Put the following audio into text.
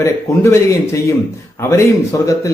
അവരെ കൊണ്ടുവരികയും ചെയ്യും. അവരെയും സ്വർഗത്തിൽ.